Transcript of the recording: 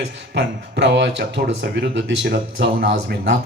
पण प्रवाहाच्या थोडस विरुद्ध दिशेला जाऊन आज मी.